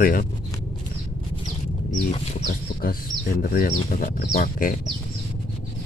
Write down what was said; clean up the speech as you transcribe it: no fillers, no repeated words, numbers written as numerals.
Ya. Ini bekas-bekas fender yang udah nggak terpakai.